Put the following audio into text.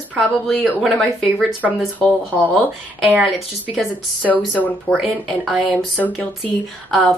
Probably one of my favorites from this whole haul, and it's just because it's so, so important, and I am so guilty of